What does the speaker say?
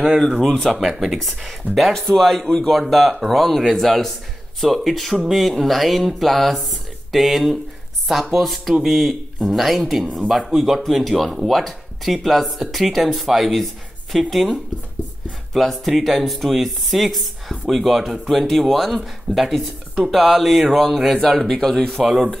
Rules of mathematics. That's why we got the wrong results. So it should be 9 plus 10 supposed to be 19, but we got 21. What? 3 plus 3 times 5 is 15, plus 3 times 2 is 6. We got 21. That is totally wrong result because we followed